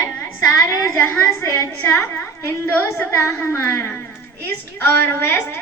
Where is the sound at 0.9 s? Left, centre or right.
Centre.